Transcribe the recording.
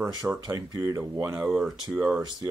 For a short time period of 1 hour, 2 hours, 3